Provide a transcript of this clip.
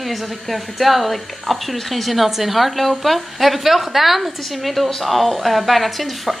Is dat ik vertel dat ik absoluut geen zin had in hardlopen. Dat heb ik wel gedaan. Het is inmiddels al bijna 20 voor.